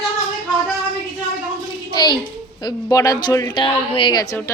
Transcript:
এই বড়ার ঝোলটা হয়ে গেছে, ওটা।